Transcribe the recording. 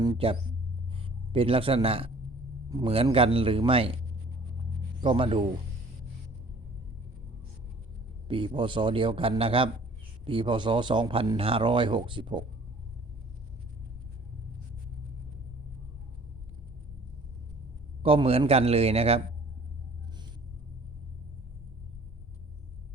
จะ เป็นลักษณะ เหมือนกันหรือไม่ ก็มาดู ปีพศเดียวกันนะครับ ปีพศ 2566 ก็เหมือนกันเลยนะครับ